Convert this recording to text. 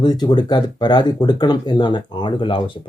അനുവദിച്ചു കൊടുക്കാതെ പരാതി കൊടുക്കണം എന്നാണ് ആളുകൾ ആവശ്യപ്പെടുന്നത്.